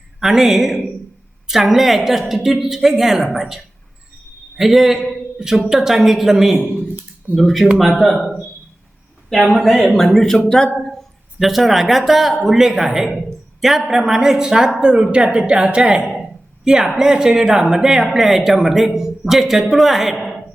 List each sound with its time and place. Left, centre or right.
0.2 s a woman's voice: centre
9.5 s a woman's voice: centre